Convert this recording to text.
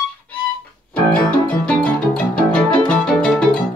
(no speech)